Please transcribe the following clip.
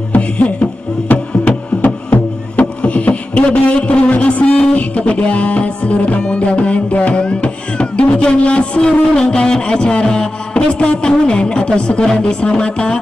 Ya baik, terima kasih kepada seluruh tamu undangan dan demikianlah seluruh rangkaian acara pesta tahunan atau syukuran Desa Mata.